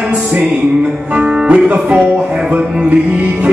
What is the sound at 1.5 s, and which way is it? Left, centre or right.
Music, right.